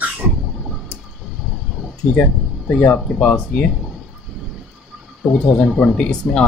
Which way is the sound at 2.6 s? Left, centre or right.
Left.